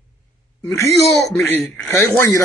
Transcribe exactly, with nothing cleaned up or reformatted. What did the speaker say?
Mixi yo mixi xa i xɔnyi.